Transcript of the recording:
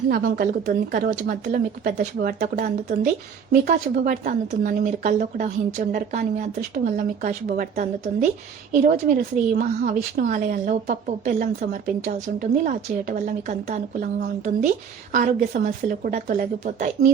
లాభం కలుగుతుంది. ఇంకా రోజు మధ్యలో మీకు పెద్ద శుభవార్త కూడా అందుతుంది. మీకు ఆ శుభవార్త అందుతుందని మీరు కల్లో కూడా ఊహించి ఉండరు. కానీ మీ అదృష్టం వల్ల మీకు ఆ శుభవార్త అందుతుంది. ఈ రోజు మీరు శ్రీ మహావిష్ణు ఆలయంలో పప్పు బెల్లం సమర్పించాల్సి ఉంటుంది. ఇలా చేయటం వల్ల మీకు అంతా అనుకూలంగా ఉంటుంది. ఆరోగ్య సమస్యలు కూడా తొలగిపోతాయి. మీ